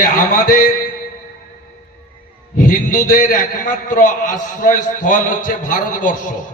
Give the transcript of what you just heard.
আমাদের হিন্দুদের একমাত্র আশ্রয়স্থল হচ্ছে ভারতবর্ষ।